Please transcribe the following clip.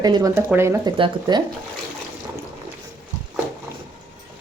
ಇರುವಂಥ ಕೊಳೆಯನ್ನು ತೆಗೆದಾಕುತ್ತೆ.